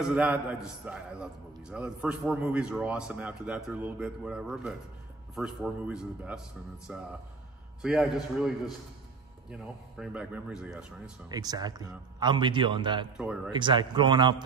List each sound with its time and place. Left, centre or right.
0.0 s a man's voice: centre
11.2 s a man's voice: centre